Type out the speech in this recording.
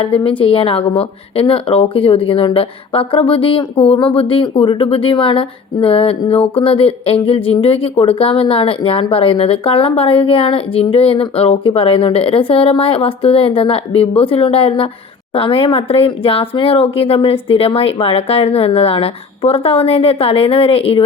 താരതമ്യം ചെയ്യാനാകുമോ എന്ന് റോക്കി ചോദിക്കുന്നുണ്ട്. വക്രബുദ്ധിയും കൂർമ്മബുദ്ധിയും കുരുട്ടുബുദ്ധിയുമാണ് നോക്കുന്നത് എങ്കിൽ ജിന്റോയ്ക്ക് കൊടുക്കാമെന്നാണ് ഞാൻ പറയുന്നത്. കള്ളം പറയുകയാണ് ജിന്റോ എന്നും റോക്കി പറയുന്നുണ്ട്. രസകരമായ വസ്തുത എന്തെന്നാൽ ബിഗ് ബോസിലുണ്ടായിരുന്ന സമയമത്രയും ജാസ്മിനും റോക്കിയും തമ്മിൽ സ്ഥിരമായി വഴക്കായിരുന്നു എന്നതാണ്. പുറത്താവുന്നതിന്റെ തലേന്ന് വരെ.